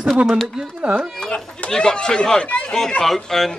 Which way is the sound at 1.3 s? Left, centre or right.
Left.